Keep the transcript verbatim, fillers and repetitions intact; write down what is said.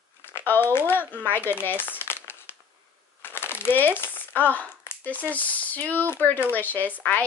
Oh my goodness. This, oh, this is super delicious. I